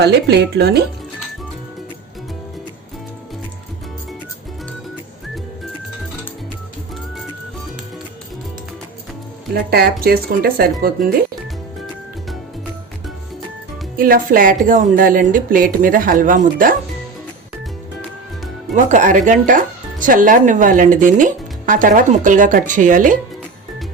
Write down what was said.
ప్లేట్లోని. ఇలా ట్యాప్ చేసుకుంటే సరిపోతుంది. ఇలా ఫ్లాట్గా ఉండాలండి ప్లేట్ మీద హల్వా ముద్ద. ఒక అరగంట చల్లారనివ్వాలండి దీన్ని. ఆ తర్వాత ముక్కలుగా కట్ చేయాలి.